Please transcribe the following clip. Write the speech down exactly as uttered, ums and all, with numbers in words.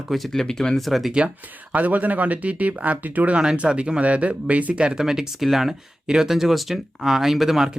വെച്ചിട്ട് ലഭിക്കുമെന്ന് ശ്രദ്ധിക്കുക. അതുപോലെ തന്നെ ക്വാണ്ടിറ്റേറ്റീവ് ആപ്റ്റിറ്റ്യൂഡ് കാണാൻ സാധിക്കും. അതായത് ബേസിക് അരിത്തമാറ്റിക് സ്കില്ലാണ്. ഇരുപത്തഞ്ച് ക്വസ്റ്റ്യൻ അമ്പത് മാർക്കിന്.